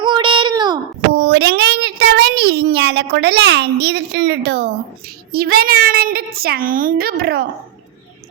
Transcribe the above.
കൂടെയായിരുന്നു. പൂരം കഴിഞ്ഞിട്ട് അവൻ ഇരിഞ്ഞാലക്കുട ലാൻഡ് ചെയ്തിട്ടുണ്ട് കേട്ടോ. ഇവനാണ് എന്റെ ചങ്ക് ബ്രോ.